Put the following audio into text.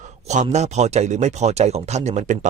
ความน่าพอใจหรือไม่พอใจของท่านเนี่ยมันเป็น